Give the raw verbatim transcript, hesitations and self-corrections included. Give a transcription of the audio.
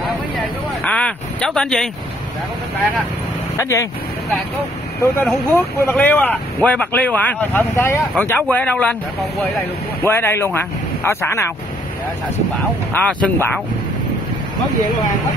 À, cháu tên gì? Dạ con tên Đạt à. Tên gì? Tên Đạt chú. Tôi tên Hùng Phước, quê Bạc Liêu à. Quê Bạc Liêu hả? Ờ, ở miền Tây á. Còn cháu quê ở đâu lên? Dạ con quê ở đây luôn. Quê ở đây luôn hả? Ở xã nào? Dạ xã Xuân Bảo. À, Xuân Bảo. Mới về luôn hàng.